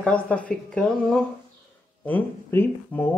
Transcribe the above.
A casa tá ficando um primor.